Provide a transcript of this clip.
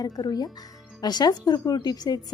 करूया. अशाच भरपूर टिप्स आहेत.